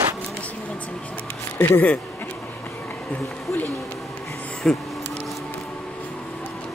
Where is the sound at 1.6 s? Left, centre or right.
Left.